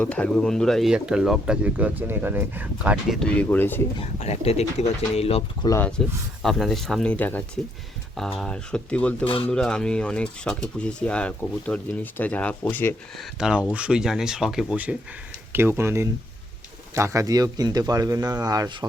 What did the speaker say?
থাকবে বন্ধুরা। এই একটা লফট আছে দেখতে পাচ্ছেন, এখানে কাঠ দিয়ে তৈরি করেছি। আর একটা দেখতে পাচ্ছেন এই লফট খোলা আছে, আপনাদের সামনেই দেখাচ্ছি। আর সত্যি বলতে বন্ধুরা, আমি অনেক শখে পুষেছি। আর কবুতর জিনিসটা যারা পোষে তারা অবশ্যই জানে শখে পোষে, কেউ কোনো দিন টাকা দিয়েও কিনতে পারবে না। আর।